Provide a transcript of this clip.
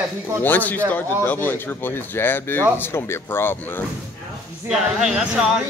Once you start to double and triple his jab, dude, he's going to be a problem, man. Yeah, hey, that's how I